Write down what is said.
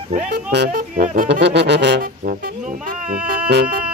Vengo de tierra, no más.